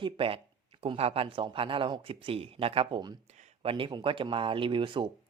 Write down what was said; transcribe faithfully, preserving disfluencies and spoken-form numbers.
ที่ แปด กุมภาพันธ์ สองพันห้าร้อยหกสิบสี่ นะครับผม วันนี้ผมก็จะมารีวิวสูบ